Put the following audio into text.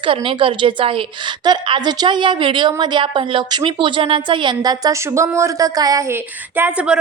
करणे गरजेचं आहे. तर आजच्या या व्हिडिओमध्ये आपण लक्ष्मीपूजनाचा यंदाचा शुभ मुहूर्त काय आहे, त्याचबरोबर.